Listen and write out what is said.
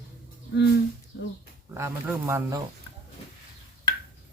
อืม ปลามันเริ่มมันแล้ว